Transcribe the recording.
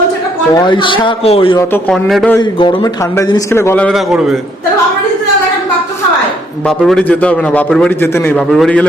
পয়সা কই? অত কর্নেটো, ওই গরমে ঠান্ডা জিনিস খেলে গলা ব্যথা করবে। বাপের বাড়ি যেতে হবে না, বাপের বাড়ি যেতে নেই, বাপের বাড়ি গেলে।